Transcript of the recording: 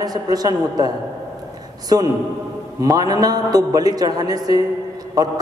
से प्रसन्न होता है। सुन, मानना तो बलि चढ़ाने से और।